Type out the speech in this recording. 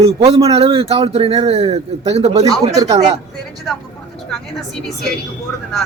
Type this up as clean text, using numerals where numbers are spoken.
போதுமான அளவு காவல்துறையினர் தகுந்த பதில் கொடுத்துருக்காங்களா? தெரிஞ்சது அவங்க கொடுத்துட்டு இருக்காங்க. ஏன்னா சிபிசிஐடிக்கு போறதுனால.